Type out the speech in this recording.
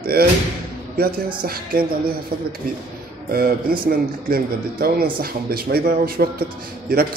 تاعي، ويعطيها الصحة، كانت عليها فضل كبير. بالنسبة للتلامذة اللي تو ننصحهم باش ما يضيعوش وقت، يركزوا.